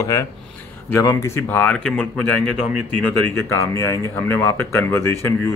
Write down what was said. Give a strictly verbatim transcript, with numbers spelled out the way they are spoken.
है। जब हम किसी बाहर के मुल्क में जाएंगे तो हम ये तीनों तरीके काम नहीं आएंगे। हमने वहाँ पे कन्वर्जेशन व्यू।